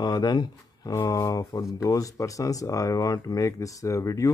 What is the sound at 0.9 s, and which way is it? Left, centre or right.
Speech, left.